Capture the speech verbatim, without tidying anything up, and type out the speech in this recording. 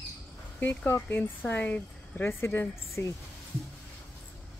Peacock inside Residency.